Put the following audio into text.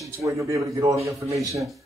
To where you'll be able to get all the information.